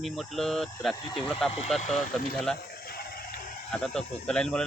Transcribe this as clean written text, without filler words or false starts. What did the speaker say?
मी म्हटलं रात्री तेवढा ताप होता तर कमी झाला, आता तर सलाईनवाला.